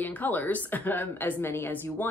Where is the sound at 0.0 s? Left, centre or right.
Centre.